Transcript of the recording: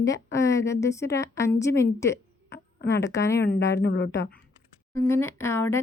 ഏകദേശം ഒരു 5 മിനിറ്റ് നടക്കാനേ ഉണ്ടായിരുന്നുള്ളൂ കേട്ടോ. അങ്ങനെ അവിടെ.